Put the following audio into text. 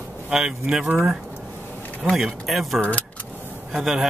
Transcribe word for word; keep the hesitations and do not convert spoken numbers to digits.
I've never, I don't think I've ever had that happen.